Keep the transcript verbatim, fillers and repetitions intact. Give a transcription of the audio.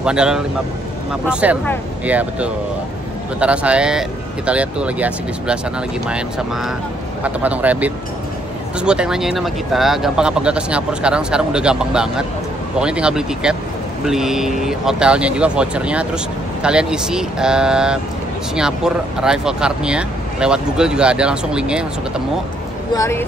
One dollar lima puluh sen. Iya, betul. Sementara saya, kita lihat tuh lagi asik di sebelah sana, lagi main sama patung-patung rabbit. Terus buat yang nanyain sama kita, gampang apa enggak ke Singapura sekarang? Sekarang udah gampang banget. Pokoknya tinggal beli tiket, beli hotelnya juga, vouchernya, terus kalian isi uh, Singapura arrival cardnya lewat Google juga ada, langsung linknya langsung ketemu. Dua hari.